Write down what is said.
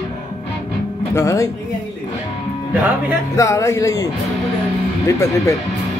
Dah lagi. Dah habis eh? Dah lagi. Repeat.